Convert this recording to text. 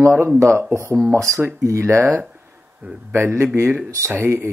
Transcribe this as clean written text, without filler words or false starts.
Bunların da oxunması ilə bəlli bir səhih.